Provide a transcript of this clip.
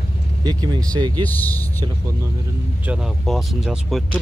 2008, телефон номерин жана баасын жазып коюптур.